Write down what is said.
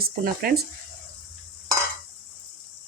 చేసుకున్నా ఫ్రెండ్స్.